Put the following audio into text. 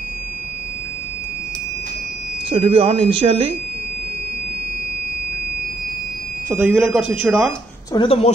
So it will be on initially. So the UV light got switched on. So when the motion